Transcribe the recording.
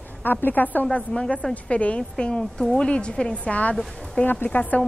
A aplicação das mangas são diferentes, tem um tule diferenciado, tem aplicação